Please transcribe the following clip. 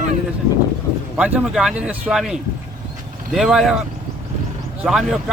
పంచముఖి ఆంజనేయ స్వామి దేవాలయం స్వామి యొక్క.